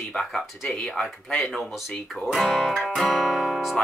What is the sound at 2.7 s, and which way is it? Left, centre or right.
Music, centre.